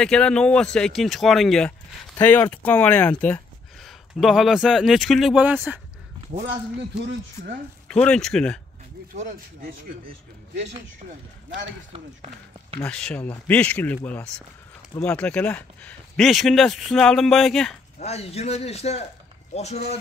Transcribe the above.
Akalar, Novvosa ikkinchi qoringa tayyor tuqqan varianti. Xudo xolasa necha kunlik bolasi? Bolasi bugun 4-kuni, ha? 4-kuni. Bugun 4-kuni. 5 kun, 5 kun. 5-kuni ekan. Narigisi 4-kuni. Mashalloh, 5 kunlik bolasi. Hurmatli akalar, 5 kunda sutini oldim boy aka. Ha, 25 ta oshiqroq.